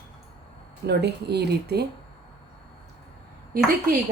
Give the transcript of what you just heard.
ನೋಡಿ, ಈ ರೀತಿ. ಇದಕ್ಕೆ ಈಗ.